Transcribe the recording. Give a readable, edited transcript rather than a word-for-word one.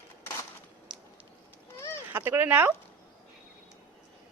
হাতে করে নাও।